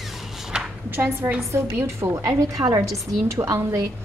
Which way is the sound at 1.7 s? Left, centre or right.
Right.